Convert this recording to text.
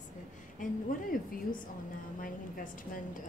And what are your views on mining investment?